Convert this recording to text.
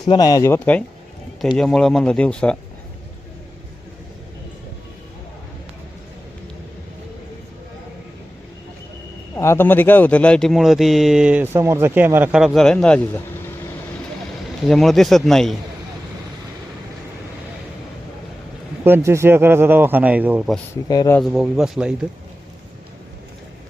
दिसलं नाही अजिबात काय, त्याच्यामुळं म्हणलं दिवसा. आता मध्ये काय होतं, लाईटीमुळं ती समोरचा कॅमेरा खराब झाला आहे ना दाजीचा, त्याच्यामुळं दिसत नाही. 25 एकराचा दवाखाना आहे जवळपास. ही काय राजूभाऊ बसला इथं.